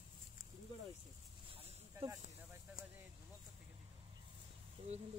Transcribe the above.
তুমি কটা হয়েছে? আমি দুইটা কাটছি, এটা 22 টাকা যে ঝুলন্ত থেকে দিতে। তো ওইখান।